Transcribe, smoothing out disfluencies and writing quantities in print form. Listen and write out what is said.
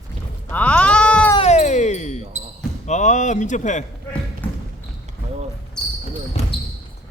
아이! 아, 민첩해. 과연 그는.